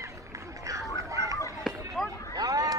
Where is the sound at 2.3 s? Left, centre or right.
Right.